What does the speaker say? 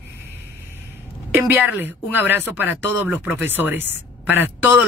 Enviarle un abrazo para todos los profesores, para todos.